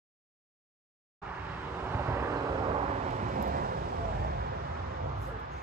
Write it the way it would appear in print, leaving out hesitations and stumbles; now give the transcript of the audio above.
(no speech)